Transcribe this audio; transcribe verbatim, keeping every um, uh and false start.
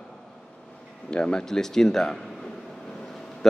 Ya, Majelis Cinta.